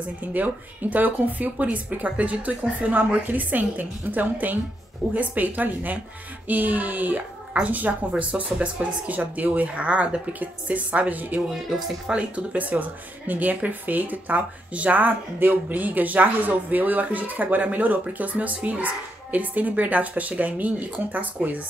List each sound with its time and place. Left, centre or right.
0.2 s speech: right
12.1 s speech: right